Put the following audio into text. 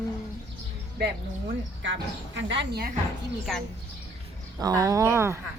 แบบนู้นกับทางด้านเนี้ยค่ะ ที่มีการ อ๋อ ตามแกะค่ะ